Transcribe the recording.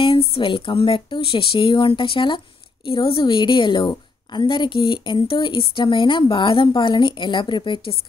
Friends, welcome back to Shashi Vantasala. ఈరోజు వీడియోలో అందరికీ ఎంతో ఇష్టమైన బాదం పాలని ఎలా ప్రిపేర్ చేసుకో.